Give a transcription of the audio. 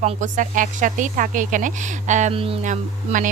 Pankaj sir একসাথেই থাকে এখানে, মানে।